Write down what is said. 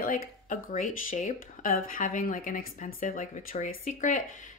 Like a great shape of having like an expensive like Victoria's Secret.